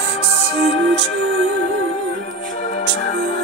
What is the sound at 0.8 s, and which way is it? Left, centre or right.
Music, right.